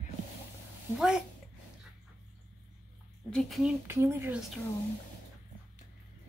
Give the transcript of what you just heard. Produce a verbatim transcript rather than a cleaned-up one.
What? Do, can you can you leave your sister alone?